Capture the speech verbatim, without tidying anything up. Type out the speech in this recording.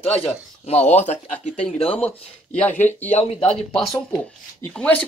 Atrás, ó, uma horta, aqui tem grama e a, gente, e a umidade passa um pouco. E com esse